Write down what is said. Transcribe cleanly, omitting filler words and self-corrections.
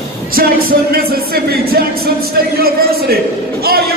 Jackson, Mississippi, Jackson State University. Are you